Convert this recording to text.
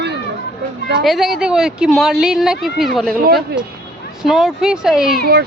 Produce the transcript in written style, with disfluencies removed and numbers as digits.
এই দেখ, কি মার্লিন না কি ফিশ বলে এগুলোকে? স্নোর ফিশ। এই।